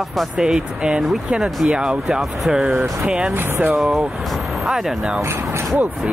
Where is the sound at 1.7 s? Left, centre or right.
Centre.